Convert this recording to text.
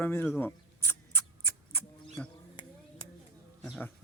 Tamam.